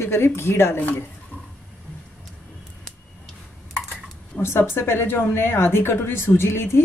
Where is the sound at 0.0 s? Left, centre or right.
Left.